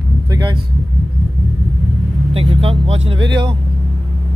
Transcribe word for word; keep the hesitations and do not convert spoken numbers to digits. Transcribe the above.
So guys, thanks for coming, watching the video.